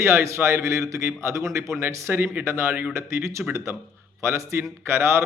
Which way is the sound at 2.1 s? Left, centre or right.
Right.